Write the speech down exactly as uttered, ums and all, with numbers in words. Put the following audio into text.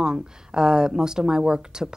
Uh, most of my work took